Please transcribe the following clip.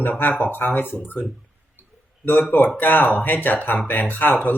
คุณภาพของข้าวให้สูงขึ้น โดยโปรดเกล้าให้จัดทำแปลงข้าวทด